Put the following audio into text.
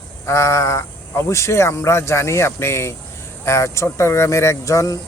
অবশ্যই আমরা জানি আপনি চট্টগ্রামের একজন।